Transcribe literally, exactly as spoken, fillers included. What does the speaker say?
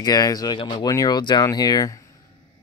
Guys, so I got my one-year-old down here.